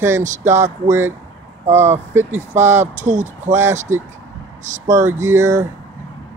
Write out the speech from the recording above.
Came stock with 55 tooth plastic spur gear.